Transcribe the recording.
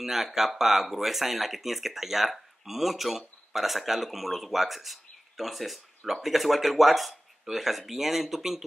Una capa gruesa en la que tienes que tallar mucho para sacarlo, como los waxes. Entonces lo aplicas igual que el wax, lo dejas bien en tu pintura.